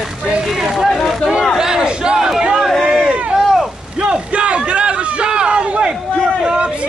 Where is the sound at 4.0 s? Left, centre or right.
Right.